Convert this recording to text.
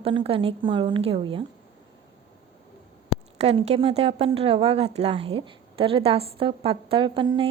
आपण कणिक मळून घेऊया. कणकेमध्ये आपण रवा घातला आहे, तर जास्त पातळ पण नाही.